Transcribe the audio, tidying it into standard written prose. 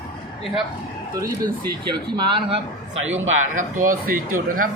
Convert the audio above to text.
นี่ครับ ตัวนี้เป็นสีเขียวขี้ม้านะครับสายโยงบ่านะครับ ตัว 4 จุดนะครับ